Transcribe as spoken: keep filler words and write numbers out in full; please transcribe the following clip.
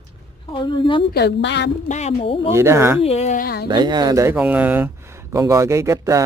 Thôi nhắm chừng ba ba muỗng bốn Vậy đó hả? Muỗng gì à, để để con con coi cái cách.